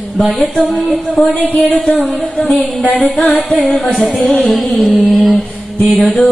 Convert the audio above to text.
ഭയത്തും ഒടക്കെടുത്തും നിണ്ടത് cattle വശത്തിൽ. തിരുതു.